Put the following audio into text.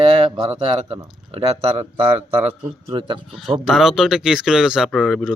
ভারতে আর কেন এটা তার তার তারা চরিত্র, তার সব। তারাও তো একটা কেস করে গেছে আপনার বিরুদ্ধে।